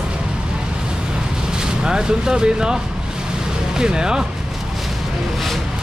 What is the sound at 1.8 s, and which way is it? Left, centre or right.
Speech, centre.